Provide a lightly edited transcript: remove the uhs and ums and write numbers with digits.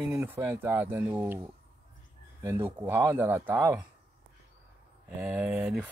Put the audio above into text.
O menino foi entrar dentro do curral onde ela tava. Ele